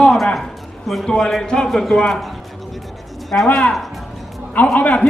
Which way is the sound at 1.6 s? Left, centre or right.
Centre.